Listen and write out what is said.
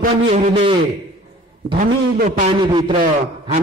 कम्पनीहरूले धमिलो पानीभित्र।